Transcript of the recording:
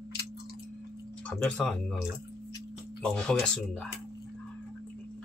감별사가 아닌가 그건? 먹어보겠습니다.